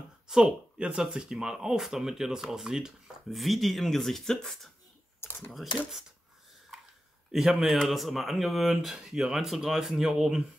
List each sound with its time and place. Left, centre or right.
0.3 s speech: centre
3.3 s speech: centre
5.5 s speech: centre
7.3 s speech: centre
8.9 s speech: centre